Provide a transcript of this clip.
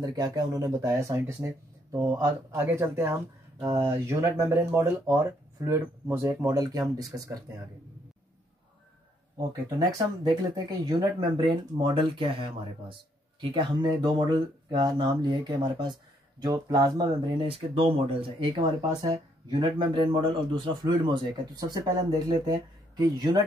अंदर क्या क्या उन्होंने बताया साइंटिस्ट ने। तो आगे चलते हैं हम unit membrane model और fluid mosaic model की हम डिस्कस करते हैं आगे। ओके, तो नेक्स्ट हम देख लेते हैं कि unit membrane model क्या है हमारे पास। ठीक है, हमने दो मॉडल का नाम लिया कि हमारे पास जो प्लाज्मा मेम्ब्रेन है इसके दो मॉडल्स हैं, एक हमारे पास है unit membrane model और दूसरा फ्लूइड मोज़ेक है। तो सबसे पहले हम देख लेते हैं कि यूनिट